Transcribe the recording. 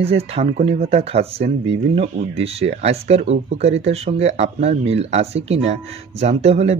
যে থানকুনি পাতা খাচ্ছেন বিভিন্ন উদ্দেশ্যে, আজকের উপকারিতার সঙ্গে আপনার মিল আছে কিনা জানতে হলে।